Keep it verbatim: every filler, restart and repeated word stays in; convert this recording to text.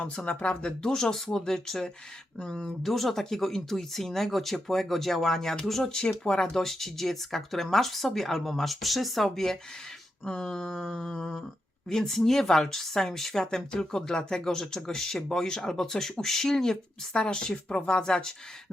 Naprawdę dużo słodyczy, mm, dużo takiego intuicyjnego, ciepłego działania, dużo ciepła, radości dziecka, które masz w sobie albo masz przy sobie. Mm, Więc nie walcz z całym światem tylko dlatego, że czegoś się boisz albo coś usilnie starasz się wprowadzać.